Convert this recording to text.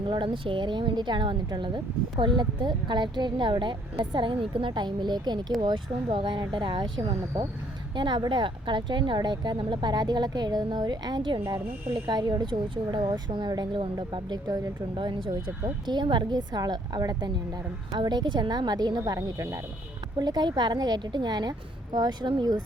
നിങ്ങളോടൊന്ന് share ചെയ്യാൻ വേണ്ടിയിട്ടാണ് വന്നിട്ടുള്ളത്. കൊല്ലത്ത് കളക്ട്രേറ്റിന്റെ അവിടെ ബസ് ഇറങ്ങി നിൽക്കുന്ന ടൈമിലേക്ക് എനിക്ക് വാഷ്റൂം പോകാനായിട്ടൊരാവശ്യം വന്നപ്പോൾ ഞാൻ അവിടെ കളക്ട്രേറ്റിന്റെ അവിടെയൊക്കെ നമ്മൾ പരാതികളൊക്കെ എഴുതുന്ന ഒരു ആൻറ്റി ഉണ്ടായിരുന്നു. പുള്ളിക്കാരിയോട് ചോദിച്ചു, ഇവിടെ വാഷ്റൂം എവിടെയെങ്കിലും ഉണ്ടോ, പബ്ലിക് ടോയ്ലറ്റ് ഉണ്ടോ എന്ന് ചോദിച്ചപ്പോൾ TM Varghese hall അവിടെ തന്നെ ഉണ്ടായിരുന്നു. അവിടേക്ക് ചെന്നാൽ മതിയെന്ന് പറഞ്ഞിട്ടുണ്ടായിരുന്നു. പുള്ളിക്കാരി പറഞ്ഞ് കേട്ടിട്ട് ഞാൻ വാഷ്റൂം യൂസ്